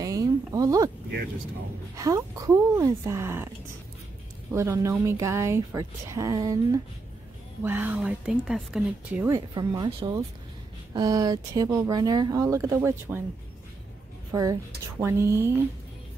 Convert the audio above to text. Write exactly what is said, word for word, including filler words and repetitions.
Same. Oh, look. Yeah, just taller. How cool is that? Little Nomi guy for ten. Wow, I think that's gonna do it for Marshalls. Uh, table runner. Oh, look at the witch one for twenty.